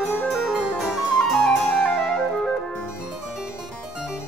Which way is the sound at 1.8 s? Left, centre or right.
Left.